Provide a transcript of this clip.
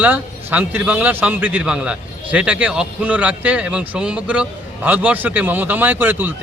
শান্তির বাংলা, সম্প্রীতির বাংলা, সেটাকে অক্ষুণ্ণ রাখতে এবং সমগ্র ভারতবর্ষকে মমতাময় করে তুলতে।